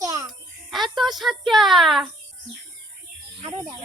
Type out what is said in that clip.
এত স্বাদ কে? আরো দাও।